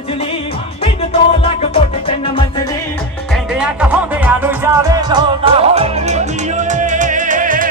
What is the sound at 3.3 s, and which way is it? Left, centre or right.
Music, centre.